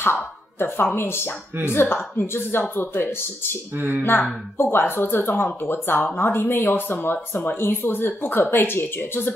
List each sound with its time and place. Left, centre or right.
0.0 s a sound: left
0.9 s speech: left
3.7 s speech: right
4.0 s speech: left